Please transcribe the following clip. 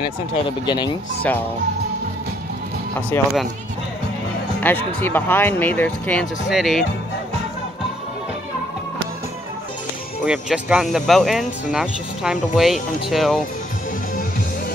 Minutes until the beginning, so I'll see y'all then. As you can see behind me, there's Kansas City. We have just gotten the boat in, so now it's just time to wait until